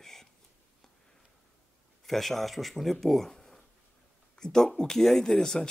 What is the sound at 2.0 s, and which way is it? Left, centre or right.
Speech, centre.